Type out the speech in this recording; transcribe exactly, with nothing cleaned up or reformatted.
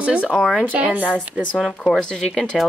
This is orange, and that's this one, of course, as you can tell,